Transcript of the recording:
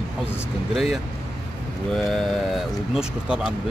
محافظة اسكندرية، وبنشكر طبعا.